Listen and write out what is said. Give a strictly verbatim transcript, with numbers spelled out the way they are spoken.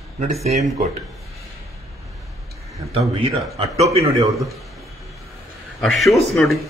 ನೋಡಿ, same coat. ಎಂತ ವೀರ. ಆ ಟೋಪಿ ನೋಡಿ ಅವ್ರದ್ದು, ಆ ಶೂಸ್ ನೋಡಿ.